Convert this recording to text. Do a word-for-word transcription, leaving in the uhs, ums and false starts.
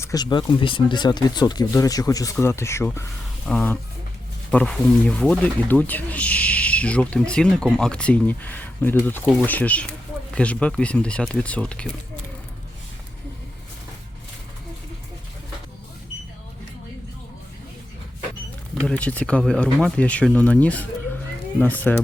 З кешбеком вісімдесят відсотків. До речі, хочу сказати, що а, парфумні води йдуть з жовтим цінником, акційні. Ну і додатково ще ж кешбек вісімдесят відсотків. До речі, цікавий аромат, я щойно наніс на себе.